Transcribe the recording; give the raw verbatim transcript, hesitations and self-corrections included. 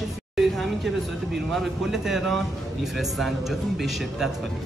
همین که به صورت بیرون به کل تهران می‌فرستن. جاتون به شدت خالی.